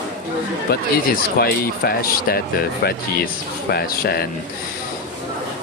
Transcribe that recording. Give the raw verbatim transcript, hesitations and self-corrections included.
But it is quite fresh that the veggie is fresh and.